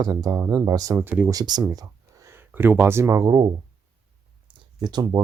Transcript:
된다는 말씀을 드리고 싶습니다. 그리고 마지막으로 이게 좀